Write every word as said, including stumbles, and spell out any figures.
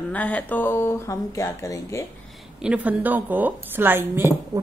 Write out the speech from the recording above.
करना है तो हम क्या करेंगे, इन फंदों को सिलाई में।